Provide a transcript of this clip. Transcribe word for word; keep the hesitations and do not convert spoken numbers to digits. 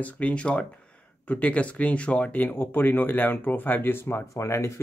Screenshot to take a screenshot in Oppo Reno eleven Pro five G smartphone. And if